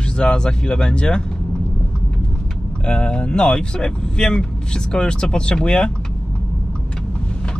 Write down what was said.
Za chwilę będzie. No i w sumie wiem wszystko już, co potrzebuję.